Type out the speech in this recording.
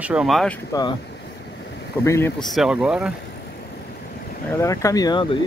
Choveu mais, que tá... Ficou bem limpo o céu agora. A galera caminhando aí.